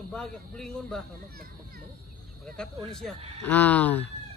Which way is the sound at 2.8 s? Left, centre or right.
Centre.